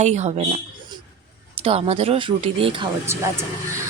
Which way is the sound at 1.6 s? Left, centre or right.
Right.